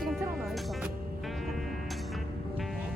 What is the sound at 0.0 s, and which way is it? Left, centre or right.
Music, centre.